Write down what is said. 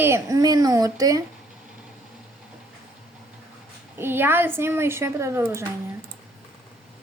Минуты. И я сниму еще продолжение.